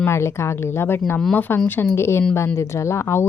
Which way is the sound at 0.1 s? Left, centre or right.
Left.